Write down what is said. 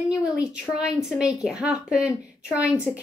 Continually trying to make it happen, trying to